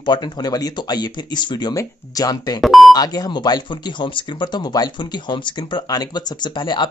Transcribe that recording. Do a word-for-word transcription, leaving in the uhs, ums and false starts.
Important होने वाली है। तो आइए फिर इस वीडियो में जानते हैं। आगे हम मोबाइल फोन की होम स्क्रीन पर, तो मोबाइल फोन की होम स्क्रीन पर आने के बाद सबसे पहले आप।